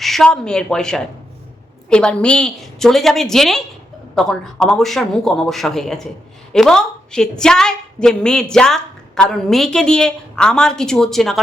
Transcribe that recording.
সব মেয়ের পয়সায়। এবার মেয়ে চলে যাবে জেনে তখন অমাবস্যার মুখ অমাবস্যা হয়ে গেছে, এবং সে চায় যে মেয়ে যাক, কারণ মেয়েকে দিয়ে আমার কিছু হচ্ছে না।